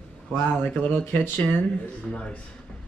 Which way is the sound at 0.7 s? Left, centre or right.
Left.